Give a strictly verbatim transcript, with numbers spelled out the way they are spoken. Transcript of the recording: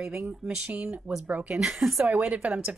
Engraving machine was broken, so I waited for them to